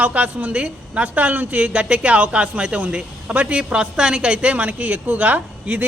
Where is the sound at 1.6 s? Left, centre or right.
Right.